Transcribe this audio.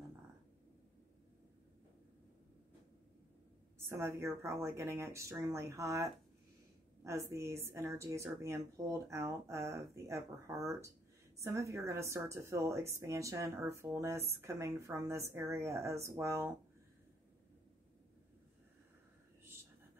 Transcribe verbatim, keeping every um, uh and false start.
Some of you are probably getting extremely hot as these energies are being pulled out of the upper heart. Some of you are gonna start to feel expansion or fullness coming from this area as well.